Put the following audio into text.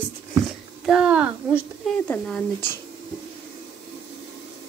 Да, может, это на ночь.